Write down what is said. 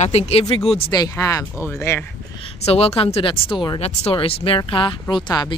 I think every goods they have over there. So welcome to that store. That store is Mercarota.